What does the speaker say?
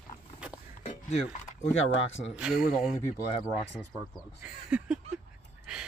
Dude, we got rocks. They were the only people that have rocks in the spark plugs.